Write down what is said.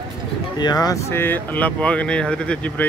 यहाँ से अल्लाह पाक ने हज़रत जिब्राईल।